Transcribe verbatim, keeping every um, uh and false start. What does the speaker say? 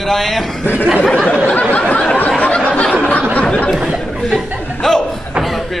I am? No! I don't upgrade.